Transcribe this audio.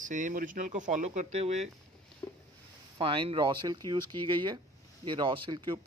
Same original को follow करते हुए fine raw silk use की गई है। ये रॉ सिल्क के ऊपर।